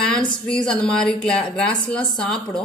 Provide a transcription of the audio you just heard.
Plants, trees அந்த மாதிரி கிராஸ்லாம் சாப்பிடும்.